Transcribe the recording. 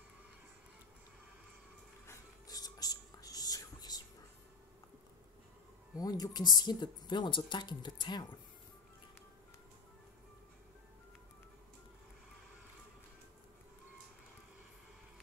This is serious. Oh, you can see the villains attacking the town.